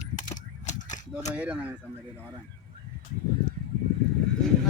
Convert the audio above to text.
இதோ ஏறி வந்தாங்க சாமி, வரேன்.